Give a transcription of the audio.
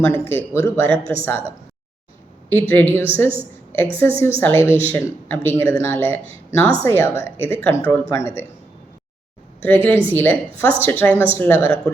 உமனுக்கு ஒரு வரப்பிரசாதம். It reduces excessive salivation அப்படிங்கிறதுனால நாசையாவை இது கண்ட்ரோல் பண்ணுது. ப்ரெக்னென்சியில் ஃபஸ்ட் ட்ரைமஸ்டரில் வரக்கூடிய